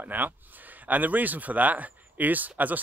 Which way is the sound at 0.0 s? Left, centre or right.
Right.